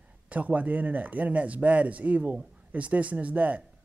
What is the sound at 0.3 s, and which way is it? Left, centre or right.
Speech, right.